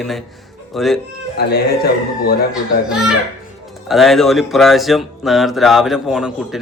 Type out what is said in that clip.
ഒരു അലേഹ അവിടുന്ന് പോരാൻ കൂട്ടാക്കുന്നില്ല. അതായത് ഒരു ഇപ്രാവശ്യം നേരത്തെ രാവിലെ പോകണം കുട്ടീനെ.